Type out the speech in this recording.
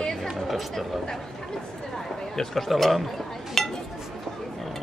Jeden kasztelan. Jest kasztelan?